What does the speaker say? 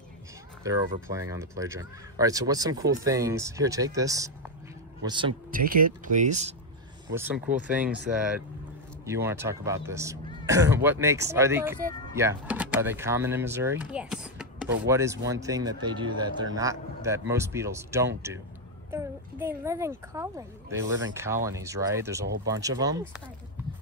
They're overplaying on the play gym. All right, so what's some cool things? Here, take this. Take it, please. What's some cool things that you want to talk about this? What makes, are they, yeah, are they common in Missouri? Yes. But what is one thing that they do that they're not, that most beetles don't do? They live in colonies. They live in colonies, right? There's a whole bunch of them.